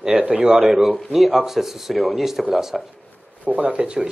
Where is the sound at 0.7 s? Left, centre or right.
Centre.